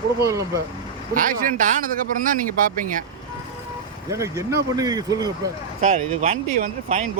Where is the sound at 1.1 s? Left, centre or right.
Right.